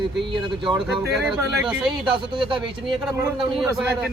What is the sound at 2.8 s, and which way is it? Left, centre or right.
A man's voice, centre.